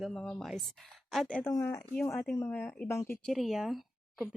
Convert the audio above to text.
Mga Mars. At eto nga, yung ating mga ibang chichirya.